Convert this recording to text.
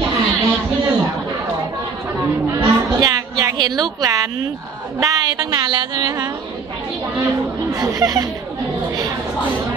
อยากเห็นลูกหลานได้ตั้งนานแล้วใช่ไหมคะ?